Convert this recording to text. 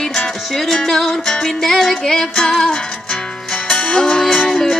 I should've known we'd never get far. Oh, and I look.